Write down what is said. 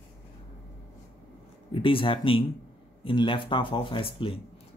It is happening in left half of S plane.